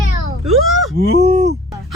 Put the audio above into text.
Woo!